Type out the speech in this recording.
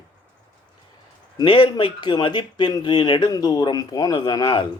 நேர்மைக்கு மதிப்பின்றி நெடுந்தூரம் போனதனால்.